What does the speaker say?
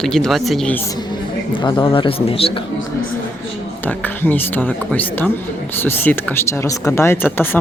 Тоді 28. 2 долари знижка. Так, мій столик ось там. Сусідка ще розкладається. Та сама.